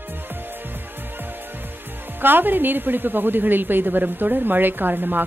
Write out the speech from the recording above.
காவிரி நீர்பிடிப்பு பகுதிகளில் பெய்து வரும் தொடர் மழை காரணமாக.